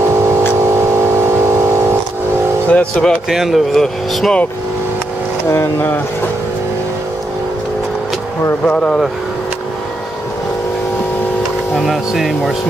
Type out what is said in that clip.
So that's about the end of the smoke, and we're about out of, I'm not seeing any more smoke.